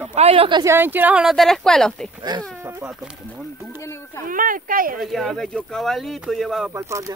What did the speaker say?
Ay, los que se ven chiros son los de la escuela, usted. Esos zapatos como son duros. Mal calle. Ya ve, yo cabalito llevaba para el par de.